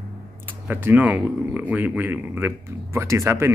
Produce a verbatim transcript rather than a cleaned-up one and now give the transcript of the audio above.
But you know, we, we, the, what is happening.